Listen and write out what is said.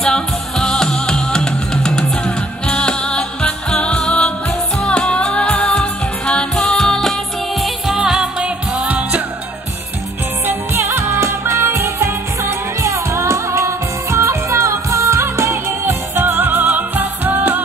จ้องมอง จากงานวันออกพรรษา ผ่านมาและสีหน้าไม่พอ สัญญาไม่เป็นสัญญา ความดอกฟ้าได้ลืมดอกฟักทอง